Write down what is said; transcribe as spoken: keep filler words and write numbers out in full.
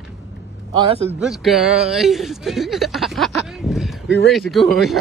Oh, that's his bitch girl. We racing, cool.